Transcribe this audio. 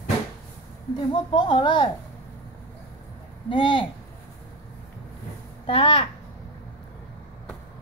Nws muab poob hauv lawm. Ne, tas.